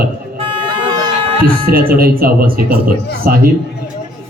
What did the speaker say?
तिसऱ्या चढाईचा आव्हान स्वीकारतोय साहिल.